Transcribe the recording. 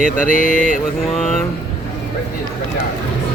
Tarik apa semua.